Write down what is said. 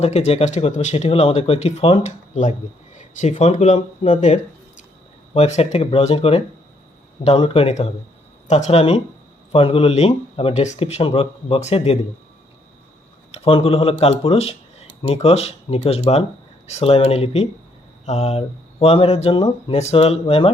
আমাদেরকে যে কাজটি করতে হবে সেটি হলো আমাদের কয়েকটি ফন্ট লাগবে। সেই ফন্টগুলো আপনাদের ওয়েবসাইট থেকে ব্রাউজিং করে ডাউনলোড করে নিতে হবে। তাছাড়া আমি ফন্টগুলোর লিঙ্ক আমার ডেসক্রিপশন বক্সে দিয়ে দেব। ফন্টগুলো হলো কালপুরুষ, নিকষ, নিকষ বান, সোলাইমানি লিপি, আর ওয়ামের জন্য ন্যাচারাল ওয়ামার।